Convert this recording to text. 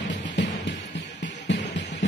(no speech)